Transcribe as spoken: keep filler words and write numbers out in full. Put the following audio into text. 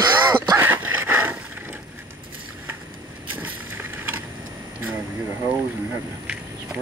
You have to get a hose and have to spray.